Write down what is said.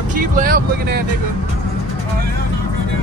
Keebler Elf looking at nigga.